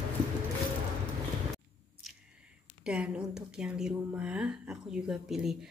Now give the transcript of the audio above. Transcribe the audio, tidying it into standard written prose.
Dan untuk yang di rumah, aku juga pilih.